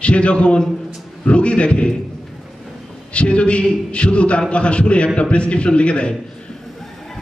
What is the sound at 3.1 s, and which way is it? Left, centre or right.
A man's voice, left.